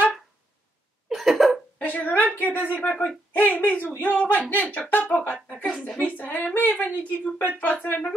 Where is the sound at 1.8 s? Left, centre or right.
Left.